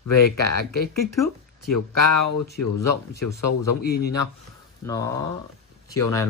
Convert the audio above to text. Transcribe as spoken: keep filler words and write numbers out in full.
Về cả cái kích thước, chiều cao, chiều rộng, chiều sâu giống y như nhau. Nó chiều này.